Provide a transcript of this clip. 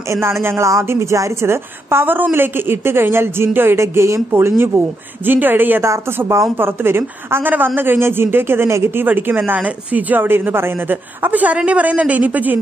എന്നാണ് ഞങ്ങൾ ആദ്യം വിചാരിച്ചത്. പവർ റൂമിലേക്ക് ഇട്ട് കഴിഞ്ഞാൽ ജിന്റോയുടെ ഗെയിം പൊളിഞ്ഞു പോവും, ജിന്റോയുടെ യഥാർത്ഥ സ്വഭാവം പുറത്തു വരും. അങ്ങനെ വന്നു കഴിഞ്ഞാൽ ജിന്റോയ്ക്ക് അത് നെഗറ്റീവ് അടിക്കുമെന്നാണ് സിജു അവിടെ ഇരുന്ന് പറയുന്നത്. അപ്പൊ ശരണ്യ പറയുന്നുണ്ട്, ഇനിയിപ്പോ